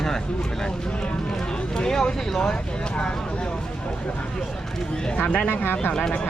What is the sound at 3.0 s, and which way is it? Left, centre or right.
Speech, left.